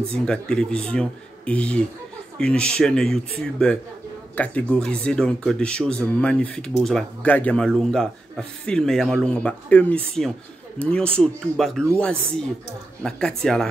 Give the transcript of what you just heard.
Nzinga Télévision eye une chaîne YouTube catégorisée, donc des choses magnifiques. Bozwa bagag ya malonga, bafilme ya malonga, baémission nyonso, tout ba loisir na kati ya la.